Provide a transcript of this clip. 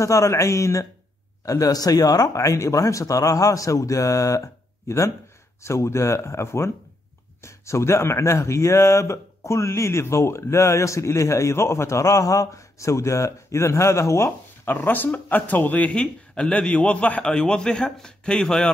سترى العين السيارة، عين إبراهيم ستراها سوداء. إذن سوداء، عفوا سوداء معناه غياب كلي للضوء، لا يصل إليها أي ضوء فتراها سوداء. إذن هذا هو الرسم التوضيحي الذي يوضح كيف يرى.